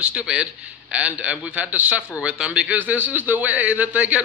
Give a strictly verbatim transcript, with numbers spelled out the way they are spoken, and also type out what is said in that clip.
Stupid, and, and we've had to suffer with them because this is the way that they get.